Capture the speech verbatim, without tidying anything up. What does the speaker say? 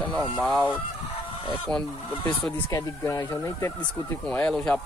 É normal. É quando a pessoa diz que é de granja, eu nem tento discutir com ela, eu já